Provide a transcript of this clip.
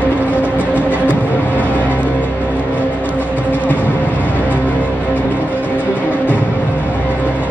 (no speech)